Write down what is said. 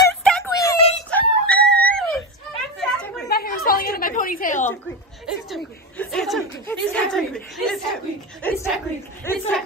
It's Tech Week! It's Tech Week! My hair is falling into my ponytail. It's Tech Week. It's Tech Week. It's Tech Week. It's Tech Week. It's Tech Week. It's Tech